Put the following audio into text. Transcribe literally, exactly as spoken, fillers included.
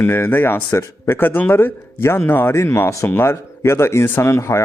Resimlerinde yansır ve kadınları ya narin masumlar ya da insanın hayatı.